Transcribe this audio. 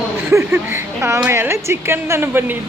ஆமாம், எல்லாம் சிக்கன் தானே பண்ணிட்டு.